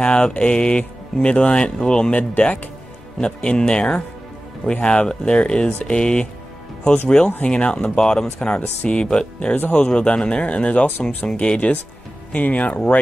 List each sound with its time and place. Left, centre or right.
0.0 s speech: left
2.1 s speech: left
3.2 s speech: left
9.0 s speech: centre
9.6 s speech: left
9.8 s speech: left
10.9 s speech: left
11.3 s speech: left
12.3 s speech: left